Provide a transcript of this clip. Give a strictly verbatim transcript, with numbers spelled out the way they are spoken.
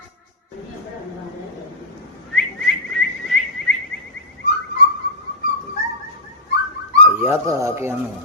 വയ്യാത്ത കാക്കയാന്ന്.